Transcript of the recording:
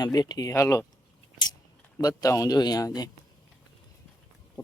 બેઠી. હાલો બતાવું જોઈએ આજે.